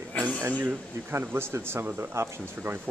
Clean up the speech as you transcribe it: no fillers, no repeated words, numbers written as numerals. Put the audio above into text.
And you kind of listed some of the options for going forward.